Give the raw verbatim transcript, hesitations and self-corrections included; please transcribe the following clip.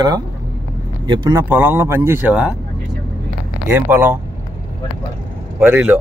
ఎప్పుడన్నా పొలంలో పనిచేసావా? ఏం పొలం? వరిలో.